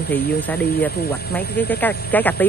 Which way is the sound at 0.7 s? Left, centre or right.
Centre.